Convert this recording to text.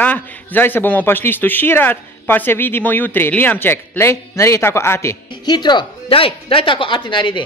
Ja, zdaj se bomo pa šli stuširat, pa se vidimo jutri. Liamček, lej, naredi tako ati. Hitro, daj, daj tako ati naredi.